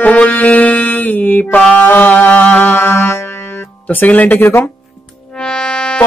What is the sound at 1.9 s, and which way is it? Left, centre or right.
Music, left.